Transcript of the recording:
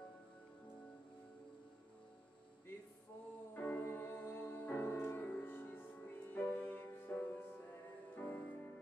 Before she sleeps so sad.